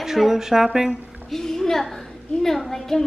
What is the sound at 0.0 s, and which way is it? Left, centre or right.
Speech, centre.